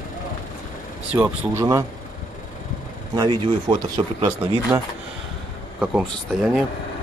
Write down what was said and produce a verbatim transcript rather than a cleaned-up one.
Все обслужено. На видео и фото все прекрасно видно, в каком состоянии.